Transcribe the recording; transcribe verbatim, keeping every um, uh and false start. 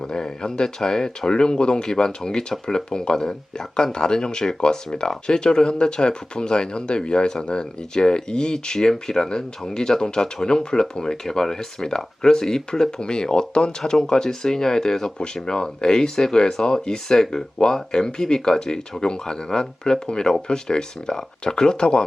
현대차의 전륜구동 기반 전기차 플랫폼과는 약간 다른 형식일 것 같습니다. 실제로 현대차의 부품사인 현대위아에서는 이제 이지엠피라는 전기자동차 전용 플랫폼을 개발을 했습니다. 그래서 이 플랫폼이 어떤 차종까지 쓰이냐에 대해서 보시면 에이세그에서 이세그와 엠피브이까지 적용 가능한 플랫폼이라고 표시되어 있습니다. 자, 그렇다고